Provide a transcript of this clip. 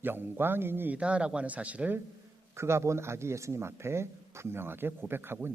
영광이니이다 라고 하는 사실을 그가 본 아기 예수님 앞에 분명하게 고백하고 있는.